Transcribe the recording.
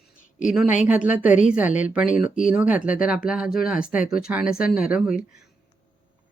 Eno नाही घातला तरीही चालेल, पण इनो घातला तर आपला हा जो नाश्ता आहे तो छान असा नरम होईल.